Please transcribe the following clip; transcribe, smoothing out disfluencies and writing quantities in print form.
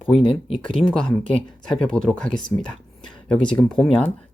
보이는 이 그림과 함께 살펴보도록 하겠습니다. 여기 지금 보면